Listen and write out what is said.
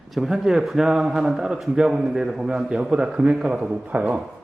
지금 현재 분양하는 따로 준비하고 있는 데를 보면 여기보다 금액가가 더 높아요.